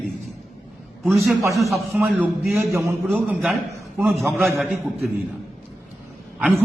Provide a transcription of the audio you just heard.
দিয়েছি। পুলিশের পাশে সবসময় লোক দিয়ে যেমন করে হোক আমি তার কোনো ঝগড়াঝাটি করতে দিই না। আমি।